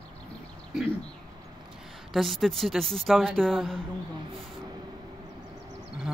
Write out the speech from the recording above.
Das ist, glaube ich, der. Nein, die fahren nur im Dunkeln.